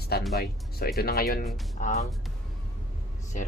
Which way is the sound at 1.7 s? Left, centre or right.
Left.